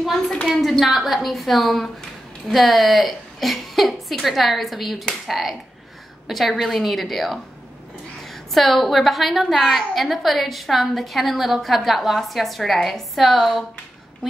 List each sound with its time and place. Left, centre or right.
0.6 s a woman's voice: centre